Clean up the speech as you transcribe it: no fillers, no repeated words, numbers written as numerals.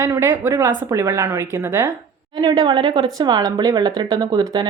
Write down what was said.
ഞാനിവിടെ ഒരു ഗ്ലാസ് പുളിവെള്ളമാണ് ഒഴിക്കുന്നത്. ഞാനിവിടെ വളരെ കുറച്ച് വാളംപുളി വെള്ളത്തിലിട്ടൊന്ന് കുതിർത്താൻ.